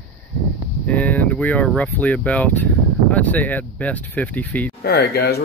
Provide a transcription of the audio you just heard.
And we are roughly about, I'd say at best 50 feet. All right, guys, we're